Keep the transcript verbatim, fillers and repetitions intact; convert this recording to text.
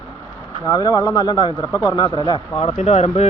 രാവിലെ വെള്ളം നല്ല ഉണ്ടാകും, ഇപ്പം കുറഞ്ഞാത്ര അല്ലേ? പാടത്തിന്റെ വരമ്പ്.